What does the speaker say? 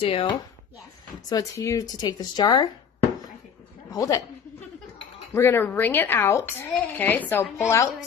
Do. Yes. So it's for you to take this jar. Hold it. We're going to wring it out. Okay, so pull out.